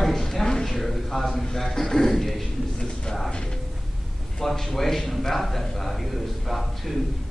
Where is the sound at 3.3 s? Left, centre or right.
Centre.